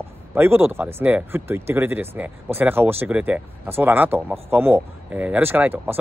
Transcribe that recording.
いうこととかですね、ふっと言ってくれてですね、もう背中を押してくれて、あ、そうだなと、ここはもう、やるしかないと。